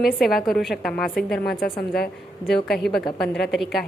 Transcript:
तुम्ही सेवा करू शकता. मासिक धर्माचा समजा जो काही बघा 15 तारीख आहे.